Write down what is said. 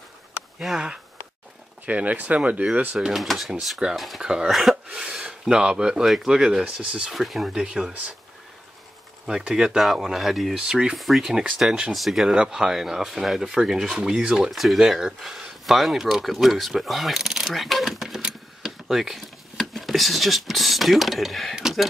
Yeah. Okay, next time I do this, I'm just gonna scrap the car. Nah, but like, look at this. This is freaking ridiculous. Like, to get that one, I had to use 3 freaking extensions to get it up high enough, and I had to friggin' just weasel it through there. Finally broke it loose, but oh my frick. Like, this is just stupid. Who the